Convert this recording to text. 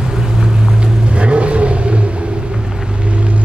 (no speech)